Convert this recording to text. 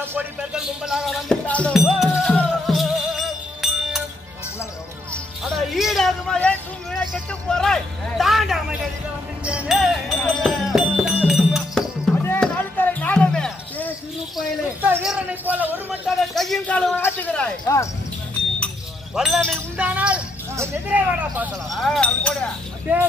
கோடி பேர்கள் கும்பலாக வந்துட்டாலும் அட ஈடாகுமா ஏன் தூங்குனா கெட்டு போறாய்? தாண்டாம வந்துட்டேனே. அதே நாலு நாகமே சுத்த வீரனை போல ஒரு மட்டாக கையும் காலும் ஆட்டுகிறாய். வல்லமை உண்டானால் எதிரே வேடா பார்க்கலாம்.